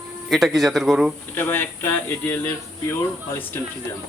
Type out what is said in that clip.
এটা কি জাতের গরু? এটা ভাই একটা এডিএল এর পিওর হলস্টেইন ফ্রিজিয়ান।